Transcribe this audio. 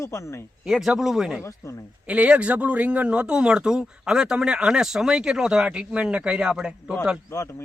પણ નહીં. એક ઝબલું બી નહીં. વસ્તુ નહીં. એટલે એક ઝબલું રીંગણ નહોતું મળતું. હવે તમને આને સમય કેટલો થયો આ ટ્રીટમેન્ટને કર્યા આપણે ટોટલ? 1.5.